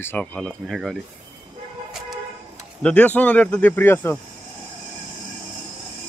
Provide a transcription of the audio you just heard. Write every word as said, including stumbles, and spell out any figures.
साफ हालत में है गाड़ी। د دې څونه ریټ د دې پریس؟